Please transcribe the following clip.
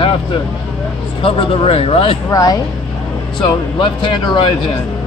Have to cover the ring, right? Right. So left hand or right hand?